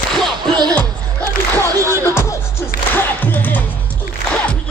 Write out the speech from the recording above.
Clap your hands. Everybody in the place, just clap your hands. Keep clapping.